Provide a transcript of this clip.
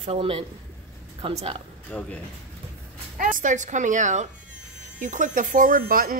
Filament comes out. Okay. It starts coming out. You click the forward button.